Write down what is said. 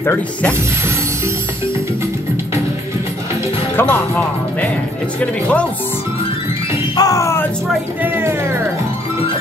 30 seconds. Come on. Oh, man. It's going to be close. Oh, it's right there.